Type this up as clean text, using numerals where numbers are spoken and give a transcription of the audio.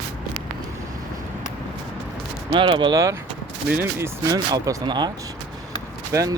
Merhabalar, benim ismim Alparslan Ağaç. Ben